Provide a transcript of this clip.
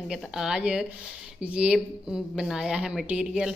तो आज ये बनाया है मटेरियल।